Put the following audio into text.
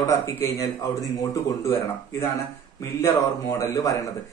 ഇറക്കി കഴിഞ്ഞാൽ അവിടുന്ന് ഇങ്ങോട്ട് കൊണ്ടുവരണം. ഇതാണ് മില്ലർ ഓർ മോഡലിൽ പറയുന്നത്.